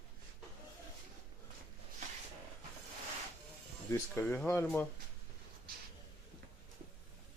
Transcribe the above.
Дискові гальма.